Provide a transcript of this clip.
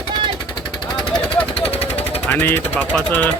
आणि बाप्पाचं.